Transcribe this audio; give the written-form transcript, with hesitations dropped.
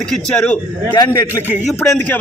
ఇచ్చారు క్యాండిడేట్లకి, ఇప్పుడు ఎందుకు?